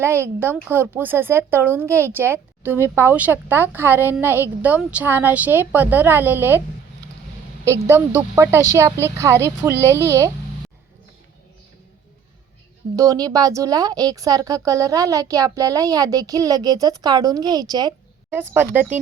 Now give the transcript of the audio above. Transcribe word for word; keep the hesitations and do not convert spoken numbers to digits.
एकदम खरपूस असे तळून घ्यायचे आहेत. तुम्ही पाहू शकता खाऱ्यांना एकदम छान असे पदर आलेले आहेत. एकदम दुप्पट अशी आपली खारी फुललेली आहे. दोन्ही बाजूला एकसारखा कलर आला की आपल्याला ह्या देखील लगेचच काढून घ्यायच्या आहेत. त्याच पद्धतीने.